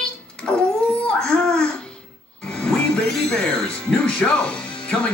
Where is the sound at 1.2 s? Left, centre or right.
Centre.